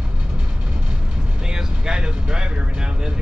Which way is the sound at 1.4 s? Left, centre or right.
Centre.